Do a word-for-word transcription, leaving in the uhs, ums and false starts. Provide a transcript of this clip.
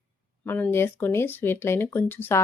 మనం చేసుకుని స్వీట్లైనా కొంచెం.